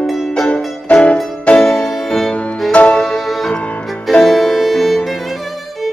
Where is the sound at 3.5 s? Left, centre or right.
Left.